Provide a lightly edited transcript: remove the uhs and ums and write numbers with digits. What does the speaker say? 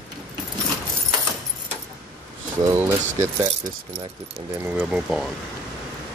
So let's get that disconnected and then we'll move on.